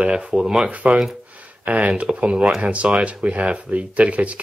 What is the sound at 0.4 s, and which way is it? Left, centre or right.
Speech, centre.